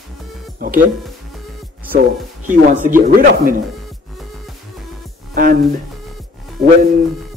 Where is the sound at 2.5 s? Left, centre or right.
Right.